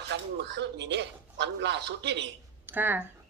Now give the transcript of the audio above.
กันเมื่อคืนนี่เด้ฝันล่าสุดนี่นี่ ค่ะ